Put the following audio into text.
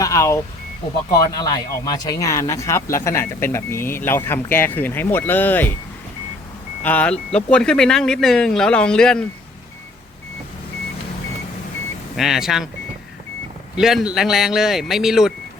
เอาอุปกรณ์อะไหล่ออกมาใช้งานนะครับ ลักษณะจะเป็นแบบนี้เราทำแก้คืนให้หมดเลย รบกวนขึ้นไปนั่งนิดนึง แล้วลองเลื่อน ช่าง เลื่อนแรงๆเลย ไม่มีหลุด